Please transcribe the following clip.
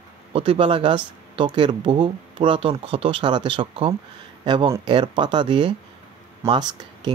অতিবালা গাছ ত্বকের বহু পুরাতন ক্ষত সারাতে সক্ষম এবং এর পাতা দিয়ে মাস্ক।